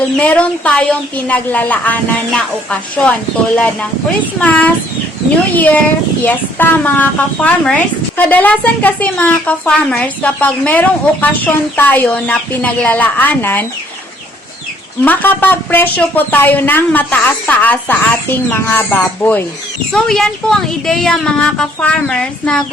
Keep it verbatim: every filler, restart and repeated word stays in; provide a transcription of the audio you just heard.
Meron tayong pinaglalaanan na okasyon tulad ng Christmas, New Year, Fiesta, mga ka-farmers. Kadalasan kasi, mga ka-farmers, kapag merong okasyon tayo na pinaglalaanan, makapagpresyo po tayo ng mataas-taas sa ating mga baboy. So yan po ang ideya, mga ka-farmers, na